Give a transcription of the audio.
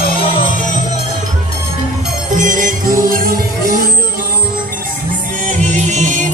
Terkurung gunung.